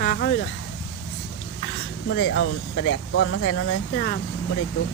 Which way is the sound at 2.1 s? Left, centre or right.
Left.